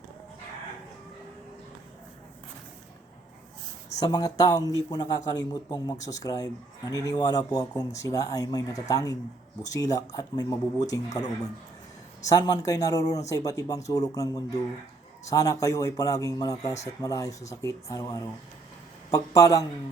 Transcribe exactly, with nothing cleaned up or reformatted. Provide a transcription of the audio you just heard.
Sa mga taong di po nakakalimot pong mag-subscribe, naniniwala po akong sila ay may natatanging busilak at may mabubuting kalooban. Saan man kayo naroon sa iba't ibang sulok ng mundo, sana kayo ay palaging malakas at malayo sa sakit araw-araw. Pagpalang.